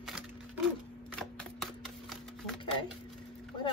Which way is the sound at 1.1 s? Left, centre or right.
Centre.